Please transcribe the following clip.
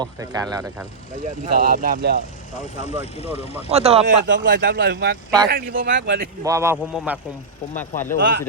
ได้การแล้วได้การ ระยะ กินข้าวอาบน้ำแล้ว 200-300 กิโลเดี๋ยวมา โอ้แต่ว่า 200 300 มัก ปาก ทางนี้บ่มากกว่านี้ บ่ผมบ่มักผมมักฮอดเร็วผมสิ